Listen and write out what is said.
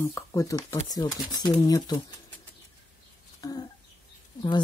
Какой тут подцвел, тут сил нету.